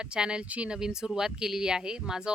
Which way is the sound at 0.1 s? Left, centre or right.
Centre.